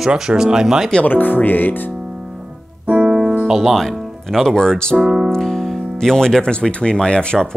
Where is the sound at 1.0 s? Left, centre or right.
Left.